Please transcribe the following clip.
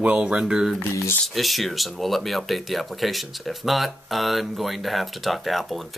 Will render these issues and will let me update the applications. If not, I'm going to have to talk to Apple and